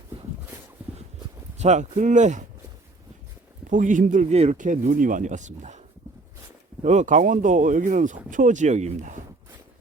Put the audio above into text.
자, 근래 보기 힘들게 이렇게 눈이 많이 왔습니다. 강원도 여기는 속초 지역입니다.